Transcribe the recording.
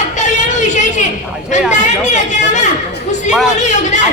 વક્તવ્યનો વિષય છે બંધારણની રચનામાં મુસ્લિમોનું યોગદાન.